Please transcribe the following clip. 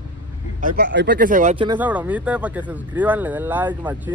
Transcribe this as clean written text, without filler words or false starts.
Ahí para que se guachen esa bromita, para que se suscriban, le den like, machín.